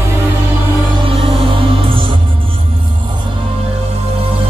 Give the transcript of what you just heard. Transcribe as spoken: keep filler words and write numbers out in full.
Personne n'a besoin de me voir.